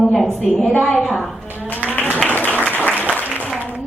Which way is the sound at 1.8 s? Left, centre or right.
Left.